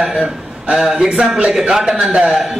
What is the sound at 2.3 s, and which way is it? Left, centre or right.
Speech, centre.